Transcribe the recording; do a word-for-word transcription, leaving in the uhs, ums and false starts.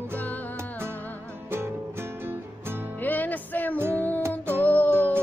Lugar en este mundo.